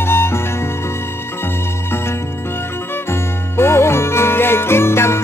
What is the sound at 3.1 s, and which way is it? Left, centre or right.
Music, left.